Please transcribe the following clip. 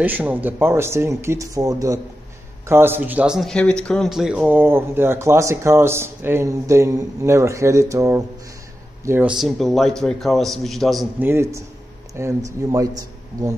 Of the power steering kit for the cars which doesn't have it currently, or they are classic cars and they never had it, or they are simple lightweight cars which doesn't need it and you might want.